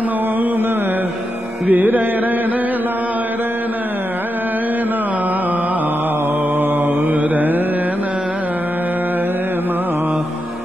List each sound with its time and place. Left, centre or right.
1.7 s music: right
7.3 s mantra: right